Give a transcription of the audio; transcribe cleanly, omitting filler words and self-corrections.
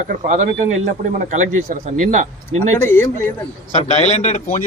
అక్కడ ప్రాథమికంగా వెళ్ళినప్పుడు మనం కలెక్ట్ చేశారు సార్ నిన్న. అక్కడ ఏం లేదండి. Sir, dial 100 phone.